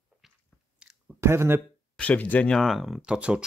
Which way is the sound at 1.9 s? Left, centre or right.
Left.